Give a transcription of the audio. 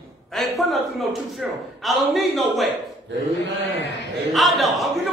I ain't putting her through no two funerals. I don't need no wake. Amen. I don't. You know.